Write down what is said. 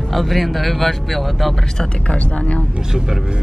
Ali vjerujem da bi baš bilo dobro, šta ti kažeš, Daniel? Super bi.